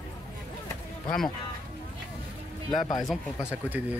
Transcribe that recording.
Vraiment. Là, par exemple, on passe à côté des...